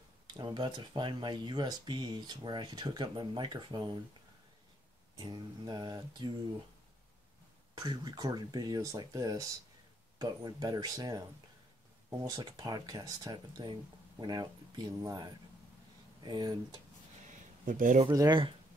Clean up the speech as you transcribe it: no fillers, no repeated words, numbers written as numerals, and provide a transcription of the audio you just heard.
I'm about to find my USB to where I could hook up my microphone and do pre-recorded videos like this, but with better sound. Almost like a podcast type of thing without being live. And my bed over there.